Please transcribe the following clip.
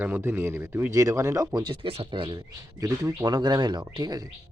মধ্যে নিয়ে নেবে। তুমি যে দোকানে নাও 50 থেকে 60 টাকা নেবে। যদি তুমি 15 গ্রামে নাও, ঠিক আছে।